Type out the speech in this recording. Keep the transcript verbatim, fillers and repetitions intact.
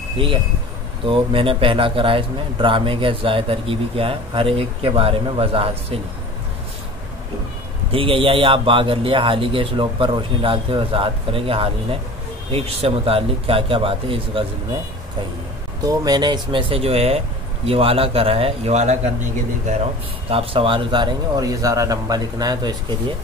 ठीक है, तो मैंने पहला करा है इसमें ड्रामे के अज्ज़ाए तरकीबी क्या है, हर एक के बारे में वजाहत से लिखें। ठीक है, या ये आप बा कर लिया। हाली के श्लोक पर रोशनी डालते हुए वजाहत करें कि हाली ने इश्क से मुताल्लिक़ क्या क्या बातें इस गज़ल में कही है। तो मैंने इसमें से जो है ये वाला करा है, ये वाला करने के लिए कह रहा हूँ, तो आप सवाल उतारेंगे और ये ज़रा लंबा लिखना है तो इसके लिए।